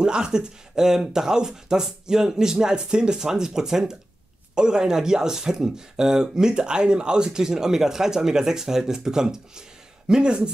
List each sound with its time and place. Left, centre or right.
0.0 s speech: centre